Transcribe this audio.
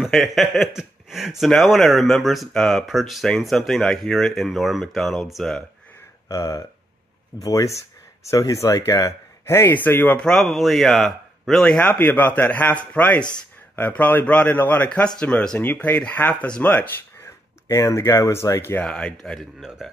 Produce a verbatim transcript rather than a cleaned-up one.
My head. So now when I remember uh, Perch saying something, I hear it in Norm Macdonald's uh, uh, voice. So he's like, uh, hey, so you were probably uh, really happy about that half price. I probably brought in a lot of customers and you paid half as much. And the guy was like, yeah, I, I didn't know that.